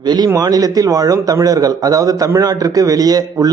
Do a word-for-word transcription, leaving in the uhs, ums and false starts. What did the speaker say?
வெளி மாநிலத்தில் வாழும் தமிழர்கள், அதாவது தமிழ்நாட்டிற்கு வெளியே உள்ள.